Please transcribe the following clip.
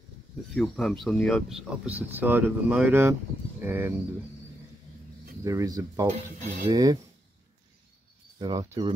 The fuel pump's on the opposite side of the motor, and there is a bolt there that I have to